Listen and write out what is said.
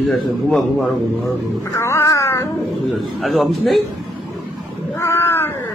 ঠিক আছে, ঘুমা ঘুমা, আরো ঘুমা, আরো ঘুমা। ঠিক আছে, আজ অফিস নেই?